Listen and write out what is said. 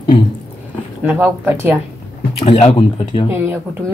Nafaa kupatia. Haja kunipatia. Yenye ya kutumia.